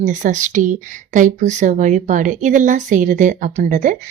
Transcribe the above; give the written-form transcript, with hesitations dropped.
இந்த சஷ்டி, தைப்பூச வழிபாடு இதெல்லாம் செய்கிறது அப்படின்றது.